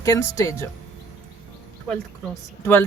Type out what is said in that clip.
Second stage. 12th cross. 12th.